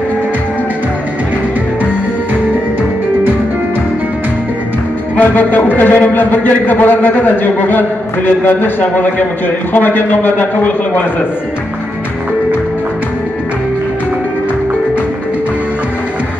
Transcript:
Va albatta ukajonim bilan birgalikda boradilardan ajoyib bo'lgan biletlarni Shahboz akam uchun Ilhom akam nomlaridan qabul qilib olasiz.